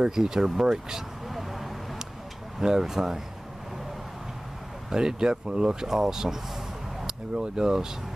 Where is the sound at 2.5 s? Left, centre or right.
Centre.